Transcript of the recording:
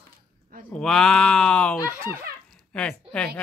Wow. Hey, hey, hey.